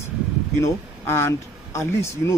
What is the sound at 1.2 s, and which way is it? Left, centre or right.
Speech, left.